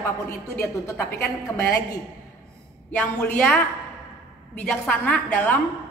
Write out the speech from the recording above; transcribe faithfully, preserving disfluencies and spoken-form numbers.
Apapun itu dia tuntut, tapi kan kembali lagi, yang mulia bijaksana dalam.